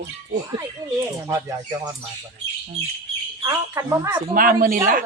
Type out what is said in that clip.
ว้ายอีหลี ฮอดยาเจ้าฮอดหมากบัดนี้ เอา คันบ่มา สิมามื้อนี้ละ